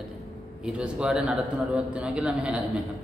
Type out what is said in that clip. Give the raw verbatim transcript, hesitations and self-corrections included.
ඊට පස්සේ කොහාට නඩත්තු නඩුවක් වෙනවා කියලා මෙහෙ මෙහෙ.